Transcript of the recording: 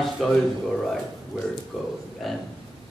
Stories go right where it goes. And